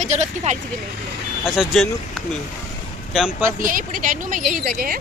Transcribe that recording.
जरूरत की सारी चीज़ें मिलती हैं। अच्छा, जेएनयू में कैंपस में यही पूरे जेएनयू में यही जगह है।